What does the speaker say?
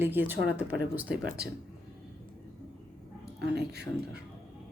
গিয়ে ছড়াতে পারে, বুঝতেই পারছেন। অনেক সুন্দর।